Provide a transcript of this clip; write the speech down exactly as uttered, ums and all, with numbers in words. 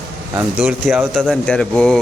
આમ દૂરથી આવતા હતા ને ત્યારે બહુ.